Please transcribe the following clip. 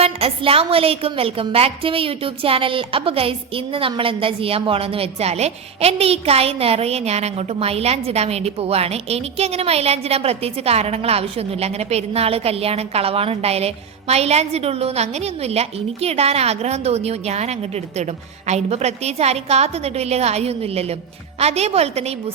അസ്സലാമു അലൈക്കും, welcome back to my YouTube channel. അപ്പോൾ ഗൈസ്, ഇന്ന് നമ്മൾ എന്താ ചെയ്യാൻ പോണെന്ന് വെച്ചാൽ എന്റെ ഈ കൈ നിറയെ ഞാൻ അങ്ങോട്ട് മൈലാഞ്ചിടാൻ വേണ്ടി പോവാണ്. എനിക്കങ്ങനെ മൈലാഞ്ചിടാൻ പ്രത്യേകിച്ച് കാരണങ്ങൾ ആവശ്യമൊന്നുമില്ല. അങ്ങനെ പെരുന്നാൾ, കല്യാണം, കളവാണുണ്ടായാലേ മൈലാഞ്ചിടുള്ളൂ എന്ന് അങ്ങനെയൊന്നുമില്ല. എനിക്ക് ഇടാൻ ആഗ്രഹം തോന്നിയോ ഞാൻ അങ്ങോട്ട് എടുത്തിടും. അതിനിപ്പോൾ പ്രത്യേകിച്ച് ആരും കാത്തു നിന്നിട്ട് വലിയ കാര്യമൊന്നുമില്ലല്ലോ. അതേപോലെ തന്നെ ഈ